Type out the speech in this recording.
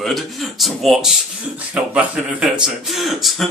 To watch, help back in there too.